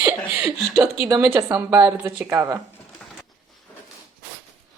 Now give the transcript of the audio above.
Szczotki do mycia są bardzo ciekawe.